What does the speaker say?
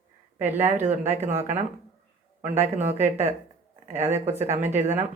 അപ്പോൾ എല്ലാവരും ഇത് ഉണ്ടാക്കി നോക്കണം. ഉണ്ടാക്കി നോക്കിയിട്ട് അതേക്കുറിച്ച് കമൻറ്റ് എഴുതണം.